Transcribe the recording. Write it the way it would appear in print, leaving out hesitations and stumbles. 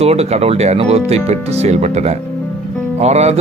கடவுளுடைய அனுபவத்தை பெற்று செயல்பட்டன. ஆறாவது.